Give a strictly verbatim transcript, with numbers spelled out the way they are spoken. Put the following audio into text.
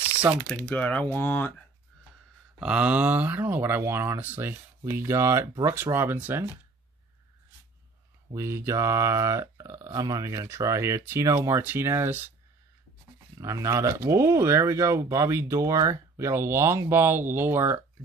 Something good. I want... Uh, I don't know what I want, honestly. We got Brooks Robinson. We got... Uh, I'm not even going to try here. Tino Martinez. I'm not a... Whoa, there we go. Bobby Doerr. We got a long ball lore.